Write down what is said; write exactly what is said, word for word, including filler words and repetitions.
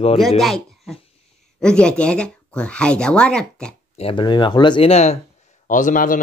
Bor edi. Go'dak. O'gatadi, haydab yuboribdi. Ya bilmayman. Xullas, ena, hozir Mardona.